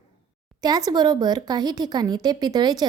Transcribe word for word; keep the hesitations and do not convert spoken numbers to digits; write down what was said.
त्याचबरोबर काही ठिकाणी ते पितळेचे.